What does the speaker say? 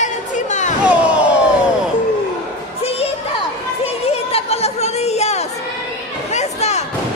Encima. ¡Oh! Sillita, sillita con las rodillas. Resta.